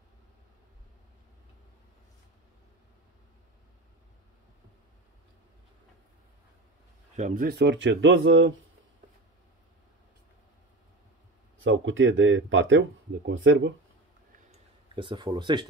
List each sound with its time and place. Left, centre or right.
7.2 s speech: right
11.5 s speech: right
15.0 s speech: centre